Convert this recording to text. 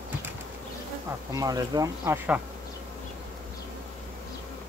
Acum le dăm așa.